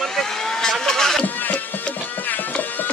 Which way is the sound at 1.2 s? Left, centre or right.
Left.